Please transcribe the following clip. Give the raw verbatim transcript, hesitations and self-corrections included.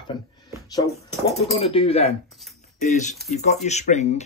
So what we're gonna do then is you've got your spring.